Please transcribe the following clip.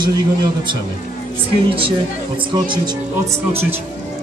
Jeżeli go nie odeprzemy. Schylić się, podskoczyć, odskoczyć.